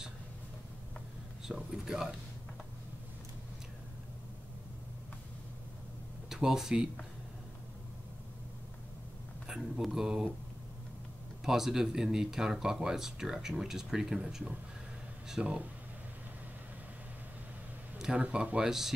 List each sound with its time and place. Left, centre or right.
1.5 s speech: centre
6.2 s speech: centre
9.5 s speech: centre
11.4 s speech: centre
17.9 s a sound: centre
18.2 s speech: right
18.7 s speech: centre